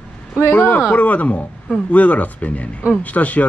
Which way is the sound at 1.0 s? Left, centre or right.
Left.